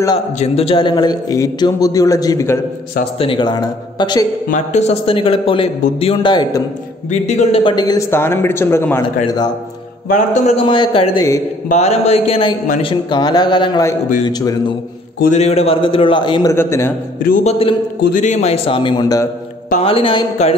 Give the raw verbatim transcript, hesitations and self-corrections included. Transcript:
ജന്തുജാലങ്ങളിൽ ഏറ്റവും ബുദ്ധിയുള്ള ജീവികൾ സസ്തനികളാണ്. പക്ഷേ മറ്റു സസ്തനികളെപ്പോലെ ബുദ്ധിയുണ്ടായിട്ടും വിഡ്ഢികളുടെ പട്ടികയിൽ സ്ഥാനം പിടിച്ച മൃഗമാണ് കഴുത. വളർത്തുമൃഗമായ കഴുതയെ ഭാരം വഹിക്കാനായി മനുഷ്യൻ കാലാകാലങ്ങളായി ഉപയോഗിച്ചു വരുന്നു. കുതിരയുടെ വർഗത്തിലുള്ള ഈ മൃഗത്തിന് രൂപത്തിലും കുതിരയുമായി സാമ്യമുണ്ട്. പാലിനായും കഴുത.